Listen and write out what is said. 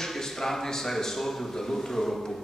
Strani, saj je sodil, da Lutrovo.